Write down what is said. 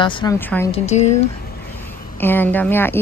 That's what I'm trying to do. And yeah,